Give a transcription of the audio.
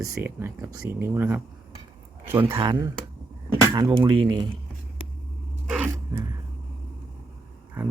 เศษนะกับ4 นิ้วนะครับ ส่วนฐานวงรีนี่ นะ ฐาน